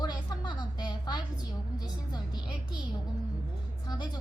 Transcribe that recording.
올해 3만원대 5G 요금제 신설 뒤 LTE 요금 상대적.